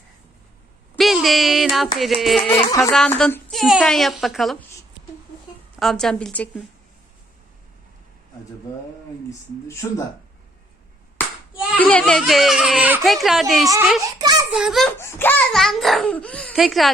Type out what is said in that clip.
Bildin, aferin. Kazandın. Şimdi sen yap bakalım. Amcam bilecek mi? Acaba hangisinde? Şunda. Bilemedi. Tekrar değiştir. Kazandım. Kazandım. Tekrar.